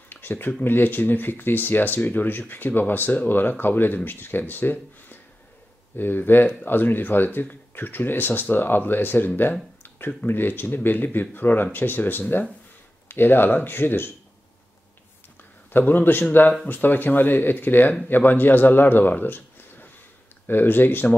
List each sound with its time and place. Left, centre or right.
0.1 s a sound: left
0.7 s speech: left
15.7 s speech: left